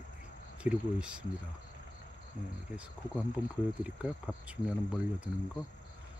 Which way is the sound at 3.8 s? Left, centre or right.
Centre.